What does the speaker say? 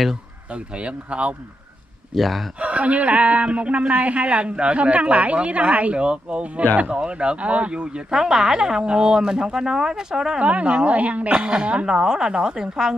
Luôn. Từ thiện không? Dạ. Coi như là một năm nay hai lần, hôm tháng 7 với tháng này. Được, dạ. Đợt mới du dịch. Tháng 7 là hàng mùa mình không có nói cái số đó là mình lỗ. Những người hàng đèn rồi nữa. Mình lỗ là lỗ tiền phân.